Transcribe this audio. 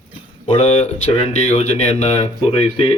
ಒಳ ಚರಂಡಿ ಯೋಜನೆಯನ್ನು ಪೂರೈಸಿ.